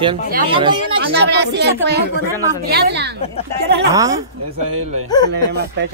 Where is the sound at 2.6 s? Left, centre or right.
Right.